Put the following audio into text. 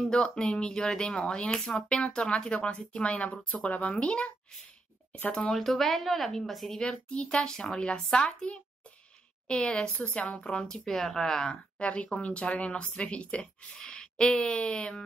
Nel migliore dei modi. Noi siamo appena tornati dopo una settimana in Abruzzo con la bambina, è stato molto bello, la bimba si è divertita, ci siamo rilassati e adesso siamo pronti per ricominciare le nostre vite. E